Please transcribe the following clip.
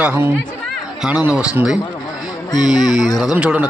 ఆనందం వస్తుంది. ఈ రథం చూడండి.